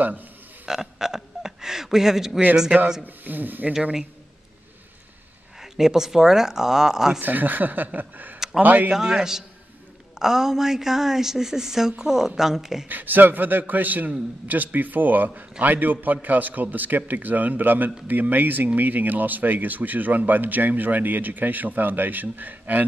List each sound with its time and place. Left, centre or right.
0.0 s a man's voice: right
0.7 s a sound: centre
3.0 s speech: right
5.6 s a woman's voice: centre
7.2 s speech: right
8.9 s a woman's voice: centre
12.8 s speech: right